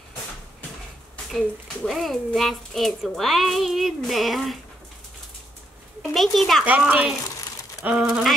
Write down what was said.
And one left is right there. I'm making the R.